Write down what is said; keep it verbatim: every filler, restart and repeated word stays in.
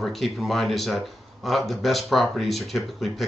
Keep in mind is that uh, the best properties are typically picked.